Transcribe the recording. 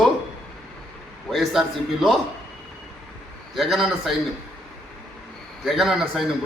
వైఎస్ఆర్సీపీలో జగనన్న సైన్యం, జగనన్న సైన్యం.